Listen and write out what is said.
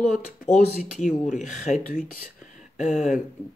პოზიტიური ხედვით.